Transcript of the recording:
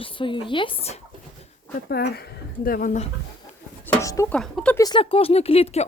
Свою єсть. Тепер, де вона? Ця штука? Ото після кожної клітки.